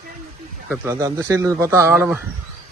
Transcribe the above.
பக்கத்தில் அது அந்த சைடுல பார்த்தா ஆழமாக.